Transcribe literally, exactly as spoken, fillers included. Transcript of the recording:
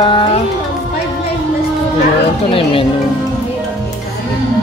Ito na yung menu.